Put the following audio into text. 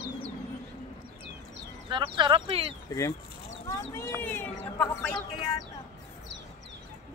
Sarap-sarap eh. Sige. Mami! Napakapait kaya ito.